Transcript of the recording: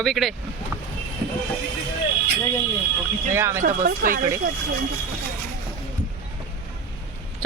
इकडे हे आम्ही आता बसतो इकडे.